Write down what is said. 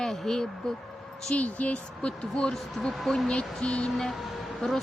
Перегиб, чиєсь потворство понятійне.